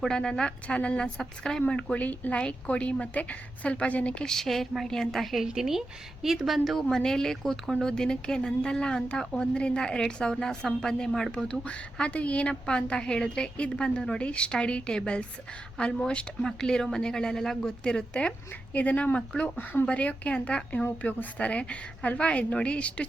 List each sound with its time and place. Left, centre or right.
0.0 s a woman's voice: centre
6.7 s a woman's voice: centre